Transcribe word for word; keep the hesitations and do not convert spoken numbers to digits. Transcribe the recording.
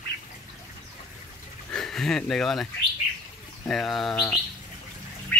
Đây các bạn này. Đây, uh,